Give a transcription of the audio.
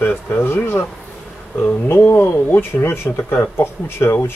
Китайская жижа, но очень-очень такая пахучая, очень.